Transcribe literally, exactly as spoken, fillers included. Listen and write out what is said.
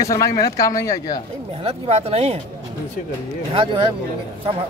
शर्मा की मेहनत काम नहीं आई क्या? नहीं, मेहनत की बात नहीं है। यहाँ जो है सब।